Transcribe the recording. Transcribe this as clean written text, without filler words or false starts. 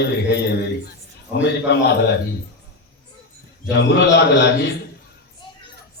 है मेरी अमेरिका में आग लगी, जंगलों आग लगी।